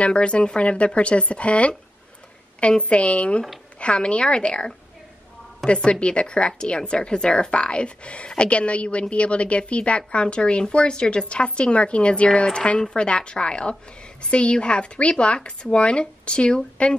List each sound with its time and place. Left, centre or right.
0.0 s speech: left
2.8 s a woman's voice: left
5.9 s speech: left